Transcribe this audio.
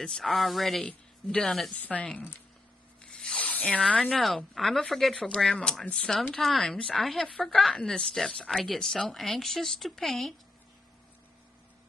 It's already done its thing. And I know, I'm a forgetful grandma, and sometimes I have forgotten the steps. I get so anxious to paint.